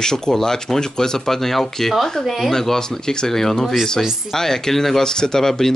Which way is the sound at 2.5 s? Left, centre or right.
Centre.